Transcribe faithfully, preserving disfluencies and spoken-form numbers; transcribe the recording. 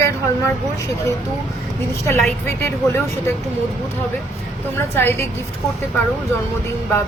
Hallmark gold, সেহেতু জিনিসটা light weighted হলেও সেটা একটু মজবুত হবে। তোমরা চাইলে গিফট করতে পারো জন্মদিন বা।